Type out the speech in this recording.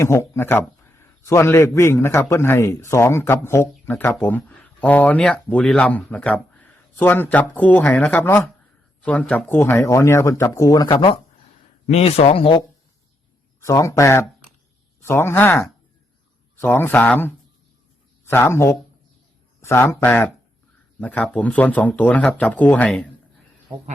6นะครับ ส่วนเลขวิ่งนะครับ เพิ่นให้2กับ6นะครับ ผมอเนี้ยบุรีรัมย์นะครับ ส่วนจับคู่ให้นะครับเนาะ ส่วนจับคู่ให้อเนี้ยเพิ่นจับคู่นะครับเนาะ มี26 28 25 23 36 38นะครับ ผมส่วนสองตัวนะครับ จับคู่ให้ 6